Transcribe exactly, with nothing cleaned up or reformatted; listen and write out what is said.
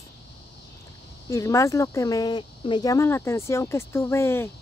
Y más lo que me, me llama la atención que estuve.